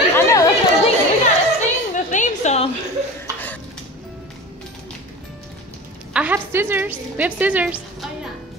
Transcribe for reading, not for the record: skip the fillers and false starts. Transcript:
I know, that's what I'm thinking. We got to sing the theme song. I have scissors. We have scissors. Oh, yeah.